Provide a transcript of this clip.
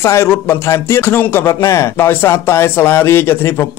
សែរត់បន្ថែមទៀតក្នុងកម្រិតណា ដោយសារតែសាលារាជធានីភ្នំ